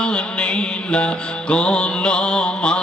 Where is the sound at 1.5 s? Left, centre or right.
Left.